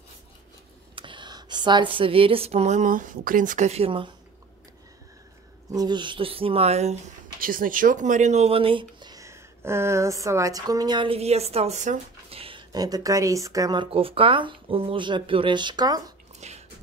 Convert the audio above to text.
Сальса Верес, по-моему, украинская фирма. Не вижу, что снимаю. Чесночок маринованный. Салатик у меня оливье остался. Это корейская морковка. У мужа пюрешка.